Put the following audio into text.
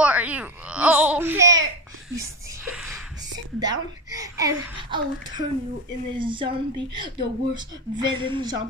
Are you? Oh. There, you sit down, and I will turn you in a zombie, the worst villain zombie.